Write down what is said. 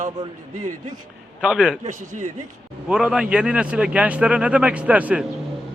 Değildik, Tabii. geçiciydik. Buradan yeni nesile, gençlere ne demek istersin?